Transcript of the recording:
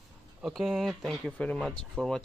Oke, thank you very much for watching.